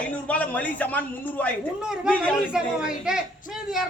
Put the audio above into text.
500 ரூபாயில மளிகை சாமான் 300 ரூபாய். 300 ரூபாய் மளிகை சாமான் வாங்கிட்டு மீதி.